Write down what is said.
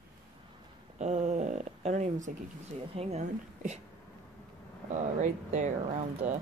I don't even think you can see it. Hang on. Right there around the